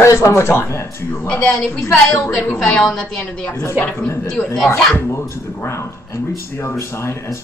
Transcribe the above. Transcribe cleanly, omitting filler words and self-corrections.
Try this one more time. Vent to your left And then if we fail, then we fail, and that's the end of the episode. But if we do it, then yeah. Stay low to the ground and reach the other side as